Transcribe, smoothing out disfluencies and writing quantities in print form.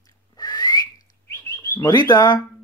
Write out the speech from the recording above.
Morita!